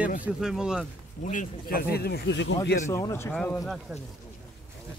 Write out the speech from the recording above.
Si thoj më dhe. Unë që më shku se kom pjerën. Unë që.